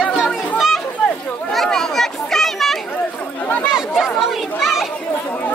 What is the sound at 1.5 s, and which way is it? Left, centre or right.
Children playing, centre.